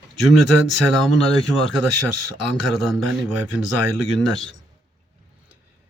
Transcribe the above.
Cümleten selamun aleyküm arkadaşlar. Ankara'dan ben İbo, hepinize hayırlı günler.